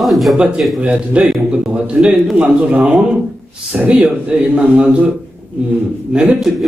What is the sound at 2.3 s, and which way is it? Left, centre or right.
A man's voice, right.